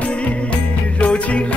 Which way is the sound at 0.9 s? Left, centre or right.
Left.